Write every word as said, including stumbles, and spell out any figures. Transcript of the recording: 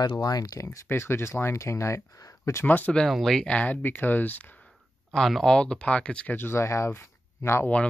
The Lion Kings. Basically just Lion King night, which must have been a late ad because on all the pocket schedules I have, not one of